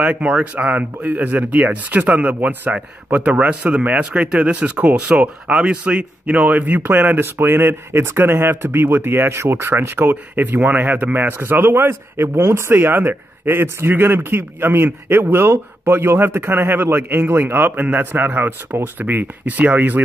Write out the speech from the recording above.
Marks on, as in, yeah, it's just on the one side, but the rest of the mask right there, this is cool. So obviously, you know, if you plan on displaying it, it's gonna have to be with the actual trench coat if you want to have the mask, because otherwise it won't stay on there. You're gonna keep, I mean, it will, but you'll have to kind of have it like angling up, and that's not how it's supposed to be. You see how easily